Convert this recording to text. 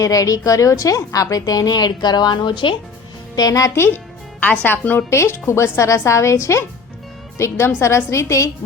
Ready કર્યો છે, આપણે તેને એડ કરવાનો છે. તેનાથી આ શાકનો ટેસ્ટ ખૂબ જ સરસ આવે છે. તો એકદમ સરસ રીતે.